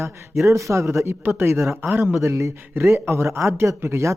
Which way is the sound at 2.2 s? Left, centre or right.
Right.